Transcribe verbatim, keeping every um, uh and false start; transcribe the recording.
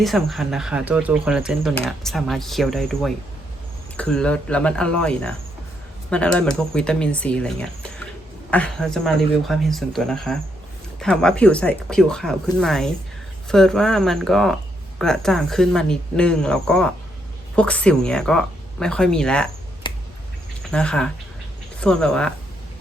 ที่สำคัญนะคะโจโจคอลลาเจนตัวเนี้ยสามารถเคี้ยวได้ด้วย คือเลิศแล้วมันอร่อยนะ มันอร่อยเหมือนพวกวิตามินซีอะไรเงี้ย อ่ะ เราจะมารีวิวความเห็นส่วนตัวนะคะ ถามว่าผิวใสผิวขาวขึ้นไหม เฟิร์สว่ามันก็กระจ่างขึ้นมานิดนึง แล้วก็พวกสิวเนี้ยก็ไม่ค่อยมีแล้วนะคะ ส่วนแบบว่า